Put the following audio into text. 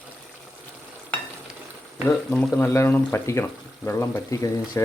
ഇത് നമുക്ക് നല്ലവണ്ണം പറ്റിക്കണം. വെള്ളം പറ്റിക്കഴിഞ്ഞ.